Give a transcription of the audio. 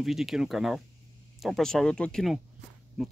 Vídeo aqui no canal. Então, pessoal, eu tô aqui no